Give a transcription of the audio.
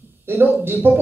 The purpose.